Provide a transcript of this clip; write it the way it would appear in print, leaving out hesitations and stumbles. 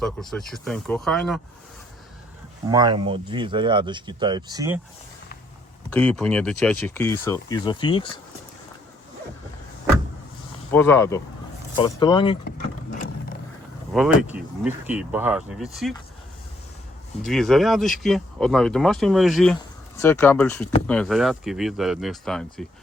Також все чистенько, охайно. Маємо дві зарядочки Type-C, кріплення дитячих крісел Isofix. Позаду парктронік, великий міський багажний відсік, дві зарядочки, одна від домашньої мережі, це кабель швидкісної зарядки від зарядних станцій.